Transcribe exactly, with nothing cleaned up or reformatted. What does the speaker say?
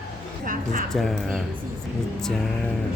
นี่จ้า นี่จ้า